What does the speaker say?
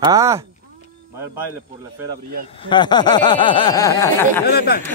Ah. Va el baile por la esfera brillante.